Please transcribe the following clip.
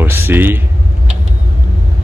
See?